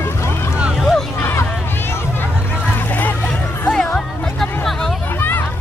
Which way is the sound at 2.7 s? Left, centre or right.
Left.